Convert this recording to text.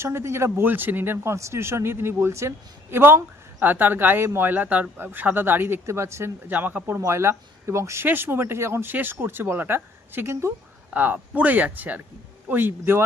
নিয়ে তিনি যেটা বলছেন, ইন্ডিয়ান কনস্টিটিউশন নিয়ে তিনি বলছেন, এবং তার গায়ে ময়লা, তার সাদা দাড়ি দেখতে পাচ্ছেন, জামা কাপড় ময়লা, এবং শেষ মোমেন্টে সে যখন শেষ করছে বলাটা, সে কিন্তু পড়ে যাচ্ছে আর কি ওই দেওয়াল।